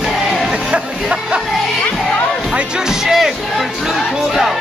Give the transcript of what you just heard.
I just shaved, but it's really cold out.